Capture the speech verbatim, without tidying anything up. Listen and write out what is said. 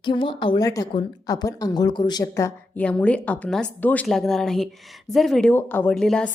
किंवा आवळा टाकून आपण आंघोळ करू शकता. यामुळे आपणास दोष लागणार नाही. जर व्हिडिओ आवडलेला असेल.